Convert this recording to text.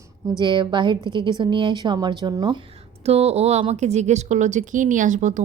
যে বাহির থেকে কিছু নিয়ে এসো আমার জন্য। তো ও আমাকে জিজ্ঞেস করলো যে কি নিয়ে আসবো।